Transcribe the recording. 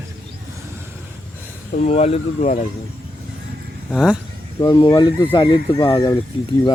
তোর মোবাইলে তো তোমার আছে। হ্যাঁ, তোমার মোবাইলে তো চালিয়ে তো পাওয়া যাবে কি কি।